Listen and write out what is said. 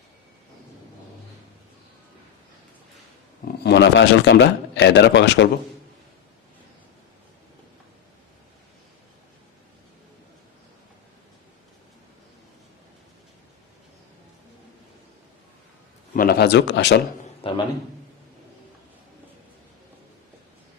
মুনাফা আসলকে আমরা এ দ্বারা প্রকাশ করব। মুনাফা যোগ আসল, তার মানে।